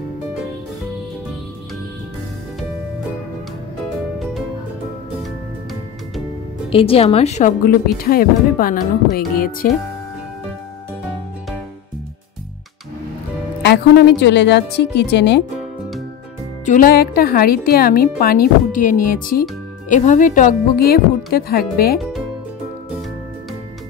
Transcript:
এই যে আমার সবগুলো পিঠা এভাবে বানানো হয়ে গিয়েছে। এখন আমি চলে যাচ্ছি কিচেনে। চুলায় একটা হাঁড়িতে আমি পানি ফুটিয়ে নিয়েছি। এভাবে টকবগিয়ে ফুটতে থাকবে।